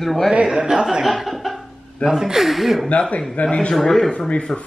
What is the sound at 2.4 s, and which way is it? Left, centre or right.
Speech, centre.